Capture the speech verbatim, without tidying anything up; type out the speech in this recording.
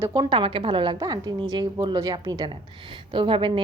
কোনটা আমাকে ভালো লাগবে, আন্টি নিজেই বললো যে আপনি এটা নেন। তো ওইভাবে।